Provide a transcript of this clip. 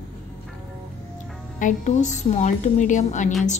Add 2 small to medium onions